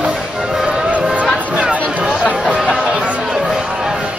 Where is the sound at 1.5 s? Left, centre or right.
Right.